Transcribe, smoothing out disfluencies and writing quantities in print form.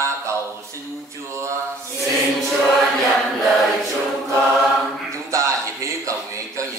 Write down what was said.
Cầu xin Chúa. Xin Chúa nhậm lời chúng con. Chúng ta hiệp ý cầu nguyện cho những